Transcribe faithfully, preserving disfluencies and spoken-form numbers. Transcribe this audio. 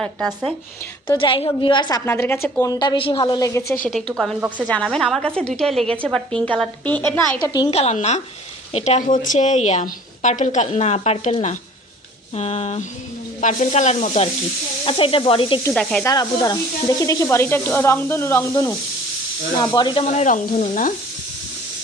একটা আছে। তো যাই হোক ভিউয়ার্স, আপনাদের কাছে কোনটা বেশি ভালো লেগেছে সেটা একটু কমেন্ট বক্সে জানাবেন। আমার কাছে দুইটাই লেগেছে, but pink colour, pink না, এটা পিঙ্ক কালার না, এটা হচ্ছে ইয়া পার্পেল কালার, না পার্পেল না, পার্পেল কালার মতো আর কি। আচ্ছা, এটা বডিটা একটু দেখাই, দাঁড়া আপু দাঁড়া, দেখি দেখি বডিটা একটু, রংধনু রংধনু না, বডিটা মনে হয় রংধনু না।